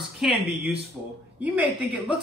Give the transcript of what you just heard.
Can be useful. You may think it looks